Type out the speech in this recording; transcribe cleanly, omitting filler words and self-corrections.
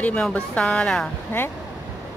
Dia memang besar lah eh.